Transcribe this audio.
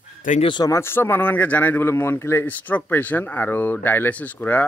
Thank you so much. Sob manu khan ke janai dibole mon kile stroke patient aru dialysis kura.